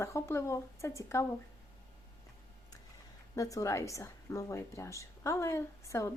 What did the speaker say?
Захопливо, це цікаво. Не цураюся нової пряжі. Але все одно.